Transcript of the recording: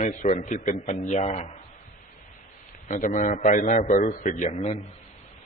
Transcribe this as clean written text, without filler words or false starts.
ในส่วนที่เป็นปัญญา อาตมาไปแล้วก็รู้สึกอย่างนั้น